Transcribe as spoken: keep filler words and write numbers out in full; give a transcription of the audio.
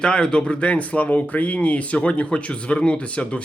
Вітаю, добрий день, слава Україні! Сьогодні хочу звернутися до